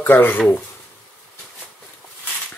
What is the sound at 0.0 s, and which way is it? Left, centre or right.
Speech, left.